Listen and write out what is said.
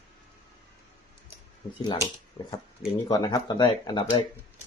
ที่หลังนะครับ อย่างนี้ก่อนนะครับ ตอนแรกอันดับแรก